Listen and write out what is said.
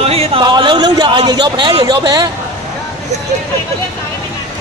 ต่อเร็วเร็วอย่ายอมแพ้อย่ายอมแพ้